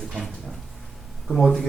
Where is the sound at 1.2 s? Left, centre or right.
Centre.